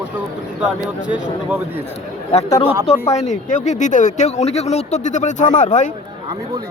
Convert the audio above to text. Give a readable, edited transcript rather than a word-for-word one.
প্রশ্নের উত্তর কিন্তু আমি হচ্ছে সুন্দরভাবে দিয়েছি। একটার উত্তর পাইনি। কেউ কি দিতে, কেউ উনি কি কোনো উত্তর দিতে পেরেছে আমার ভাই? আমি বলি।